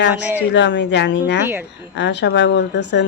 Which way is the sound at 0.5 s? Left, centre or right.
Left.